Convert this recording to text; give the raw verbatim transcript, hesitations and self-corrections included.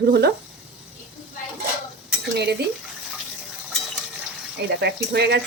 হলো, একটু নেড়ে দিই। এই দেখো, এক পিঠ হয়ে গেছে।